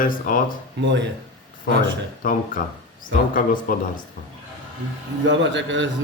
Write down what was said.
Jest od Moje. Twoje, Nasze. Tomka. Z Tomka Gospodarstwa. Zobacz, jaka jest.